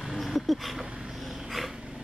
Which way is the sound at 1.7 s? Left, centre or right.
Right.